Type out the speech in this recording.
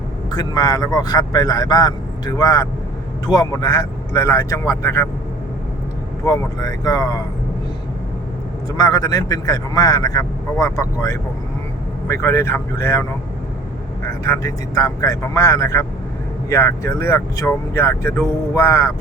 ขึ้นมาแล้วก็คัดไปหลายบ้าน ถือว่า ทั่วหมดนะฮะหลาย ๆ จังหวัดนะครับ ทั่วหมดเลยก็ ส่วนมากก็จะเน้นเป็นไก่พม่านะครับ เพราะว่าปลาก๋อยผม ไม่ค่อยได้ทำอยู่แล้วเนาะ ท่านที่ติดตามไก่พม่านะครับ อยากจะเลือกชม อยากจะดูว่า